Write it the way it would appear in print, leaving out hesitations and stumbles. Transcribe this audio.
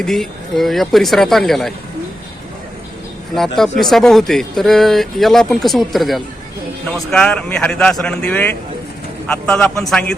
निधी या परिसरात आणलेला आहे आणि आता आपली सभा होते, तर याला आपण कसं उत्तर द्याल? नमस्कार, मी हरिदास रणदिवे. आत्ताच आपण सांगितलं.